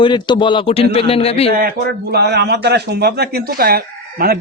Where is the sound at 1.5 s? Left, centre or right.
Right.